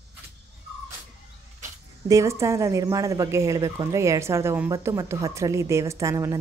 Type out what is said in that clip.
ದೇವಸ್ಥಾನದ ನಿರ್ಮಾಣದ ಬಗ್ಗೆ ಹೇಳಬೇಕು ಅಂದರೆ 2009 ಮತ್ತು 10ರಲ್ಲಿ ದೇವಸ್ಥಾನವನ್ನು